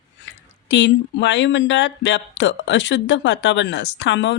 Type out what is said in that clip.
3. वायुमंडळात व्याप्त अशुद्ध वातावरणास थांबवणे.